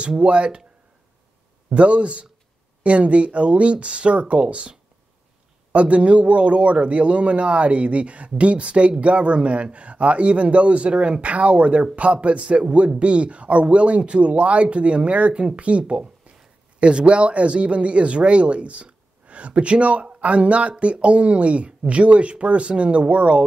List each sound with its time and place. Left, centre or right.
0.2 s a man's voice: right
1.7 s a man's voice: right
15.9 s a sound: right
16.8 s a man's voice: right